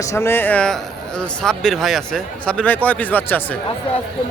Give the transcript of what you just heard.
সামনে সাব্বির ভাই আছে। সাব্বির ভাই, কয় পিস বাচ্চা আছে?